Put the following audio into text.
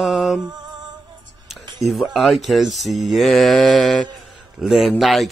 If I can see it, then I.